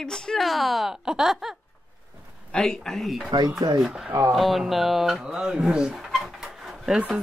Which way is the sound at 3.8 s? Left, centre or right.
Centre.